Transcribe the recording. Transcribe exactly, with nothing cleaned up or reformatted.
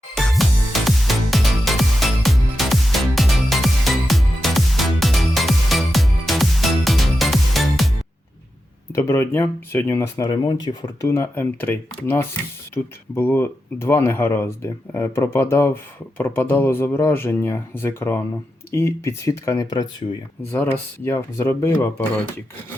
Доброго дня! Сьогодні у нас на ремонті Fortuna M три. У нас тут було два негаразди. Е, Пропадав, пропадало зображення з екрану і підсвітка не працює. Зараз я зробив апаратик.